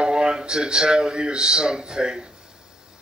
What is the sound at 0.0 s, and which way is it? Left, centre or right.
Speech, centre.